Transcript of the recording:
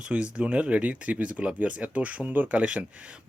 Swiss লোনের ready three পিসগুলো viewers, এত সুন্দর কালেকশন।